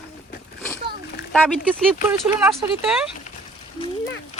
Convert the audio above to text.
তাবিদকে slip করেছিল নার্সারিতে? না।